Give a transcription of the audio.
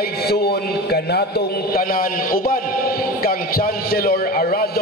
Igsuon kanatong tanan uban kang Chancellor Arazo.